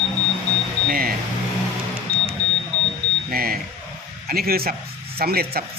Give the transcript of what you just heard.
นี่ นี่ อันนี้คือสับสำเร็จสับ